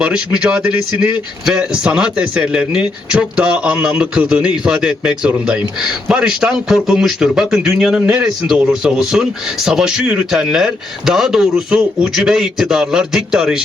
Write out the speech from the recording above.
Barış mücadelesini ve sanat eserlerini çok daha anlamlı kıldığını ifade etmek zorundayım. Barıştan korkulmuştur. Bakın, dünyanın neresinde olursa olsun savaşı yürütenler, daha doğrusu ucube iktidarlar, dikta.